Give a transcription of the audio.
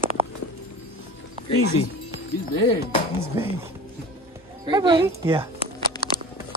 Easy. He's big. He's big. Hi, buddy. Yeah.